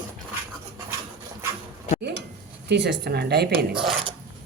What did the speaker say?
తీసేస్తున్నాను అండి, అయిపోయింది.